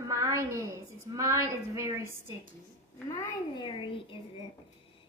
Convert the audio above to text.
Mine is. Mine is very sticky. Mine very isn't.